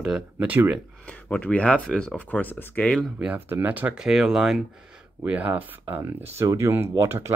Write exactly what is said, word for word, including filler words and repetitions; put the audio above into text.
The material. What we have is, of course, a scale. We have the metakaolin, we have um, sodium water.